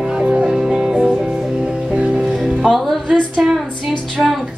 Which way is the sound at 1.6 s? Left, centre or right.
Right.